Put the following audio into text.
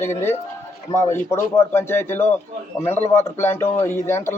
జరిగింది. మా ఈ పొడుగుపాడు పంచాయతీలో mineral water plant ఈ.